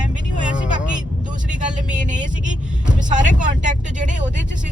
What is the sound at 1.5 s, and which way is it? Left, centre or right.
Speech, right.